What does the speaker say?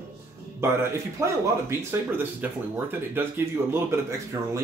But if you play a lot of Beat Saber, this is definitely worth it. It does give you a little bit of extra